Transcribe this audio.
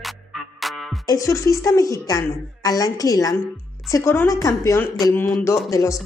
El surfista mexicano Alan Cleland se corona campeón del mundo de los